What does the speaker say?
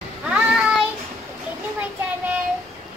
Hi, welcome to my channel.